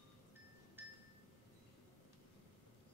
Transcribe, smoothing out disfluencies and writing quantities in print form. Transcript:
(no speech)